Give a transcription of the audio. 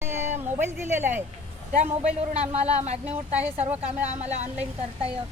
Mobile दिलेला आहे, त्या मोबाईलवरून आम्हाला मागणी होत आहे. सर्व कामे आम्हाला ऑनलाईन करता.